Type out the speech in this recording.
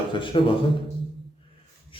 Arkadaşlar bakın.